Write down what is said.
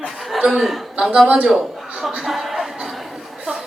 좀 난감하죠?